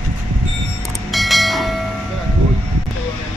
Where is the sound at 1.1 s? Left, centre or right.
Centre.